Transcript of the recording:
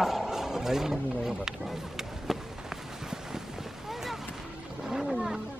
タイミングが良かった。